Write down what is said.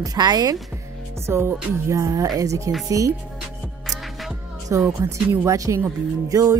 Trying. So yeah, as you can see. So continue watching. Hope you enjoy.